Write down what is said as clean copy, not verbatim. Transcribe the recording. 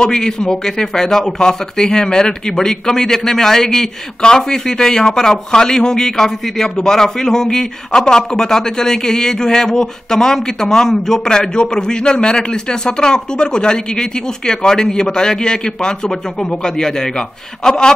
भी इस मौके से फायदा उठा सकते हैं। मेरिट की बड़ी कमी देखने में आएगी, काफी सीटें यहां पर अब खाली होंगी, काफी सीटें अब दोबारा फिल होंगी। अब आपको बताते चलें कि ये जो है वो तमाम की तमाम जो प्रोविजनल मेरिट लिस्टें 17 अक्टूबर को जारी की गई थी, उसके अकॉर्डिंग ये बताया गया है कि 500 बच्चों को मौका दिया जाएगा। अब आप।